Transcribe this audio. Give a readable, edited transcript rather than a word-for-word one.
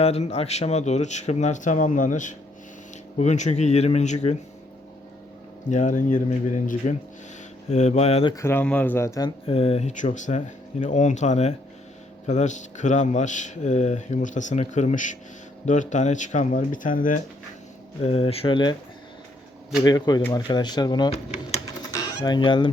Yarın akşama doğru çıkımlar tamamlanır. Bugün çünkü 20. gün. Yarın 21. gün. Bayağı da kıran var zaten. Hiç yoksa yine 10 tane kadar kıran var. Yumurtasını kırmış. 4 tane çıkan var. Bir tane de şöyle buraya koydum arkadaşlar. Bunu ben geldim.